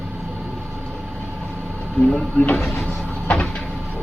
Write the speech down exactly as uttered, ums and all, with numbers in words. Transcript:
Do you want to read it?